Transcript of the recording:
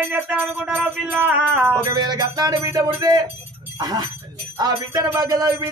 ఏం చేస్తా అనుకుంటారా పిల్ల? ఒకవేళ గట్లాంటి బిడ్డ పుడితే ఆ బిడ్డను పక్కదావి.